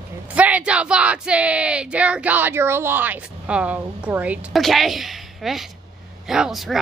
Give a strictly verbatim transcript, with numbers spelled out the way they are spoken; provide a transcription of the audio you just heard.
Phantom Foxy! Dear God, you're alive! Oh, great. Okay. Man, that was rough.